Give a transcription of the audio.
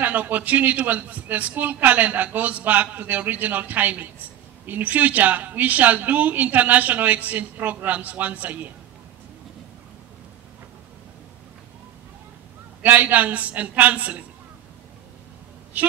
An opportunity when the school calendar goes back to the original timings. In future, we shall do international exchange programs once a year. Guidance and counseling.